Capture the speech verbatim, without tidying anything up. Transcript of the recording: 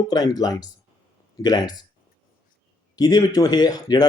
Endocrine glands glands کیہدے وچوں ایہہ جیہڑا؟